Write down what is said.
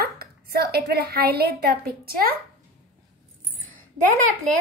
So it will highlight the picture. Then I place